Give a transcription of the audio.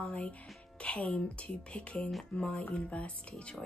I came to picking my university choice.